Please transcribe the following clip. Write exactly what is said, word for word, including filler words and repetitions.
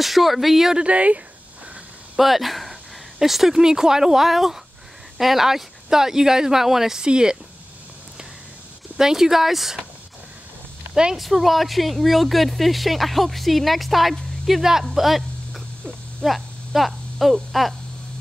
Short video today, but this took me quite a while, and I thought you guys might want to see it. Thank you guys. Thanks for watching Real Good Fishing. I hope to see you next time. Give that butt, that, that, oh, uh.